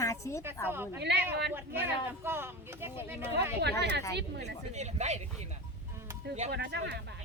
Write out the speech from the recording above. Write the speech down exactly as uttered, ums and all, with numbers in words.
ห้าสิบเอามื้อ นี่แหละวัน ขวดแก้วกับกล่องอยู่จักสิแม่น ขวดละห้าสิบมื้อน่ะซื้อ ได้ตะกี้น่ะ ถือขวดละห้าบาท